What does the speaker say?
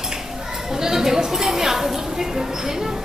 오늘도 배고프다며. 아까 무슨 배고프되냐?